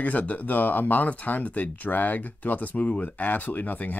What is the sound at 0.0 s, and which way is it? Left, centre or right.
Speech, left.